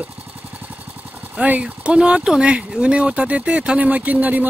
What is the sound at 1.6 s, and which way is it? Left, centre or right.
Speech, centre.